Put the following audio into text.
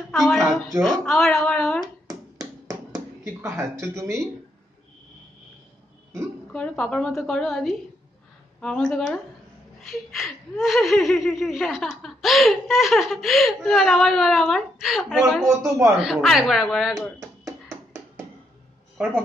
কি খাচ্ছ? আবার আবার আবার। কি খাচ্ছ তুমি? হুম? করো, পাপার মতো করো, আদি আমার মতো করো। আবার আবার আবার আবার। কতবার করবো? আরেকবার আরেকবার আরেকবার। করো।